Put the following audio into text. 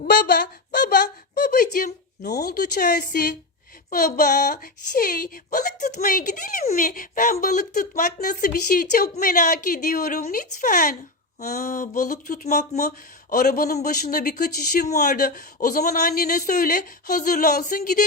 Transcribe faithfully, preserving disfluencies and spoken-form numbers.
Baba, baba, babacığım. Ne oldu Chelsea? Baba, şey, balık tutmaya gidelim mi? Ben balık tutmak nasıl bir şey çok merak ediyorum lütfen. Aa, balık tutmak mı? Arabanın başında birkaç işim vardı. O zaman annene söyle hazırlansın gidelim.